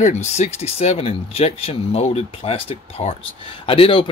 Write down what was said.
167 injection molded plastic parts. I did open